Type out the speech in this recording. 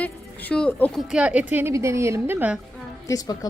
Şu okul eteğini bir deneyelim, değil mi? Geç bakalım.